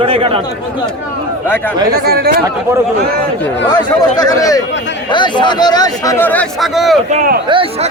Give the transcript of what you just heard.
এই সাগর, এই সাগর, এই সাগর, এই সাগর।